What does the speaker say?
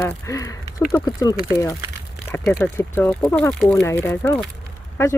손톱 끝 좀 보세요. 밭에서 직접 뽑아갖고 온 아이라서 아주.